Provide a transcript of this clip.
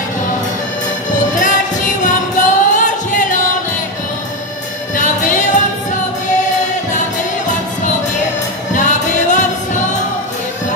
Utraciłam go zielonego, nabyłam sobie, nabyłam sobie, nabyłam sobie.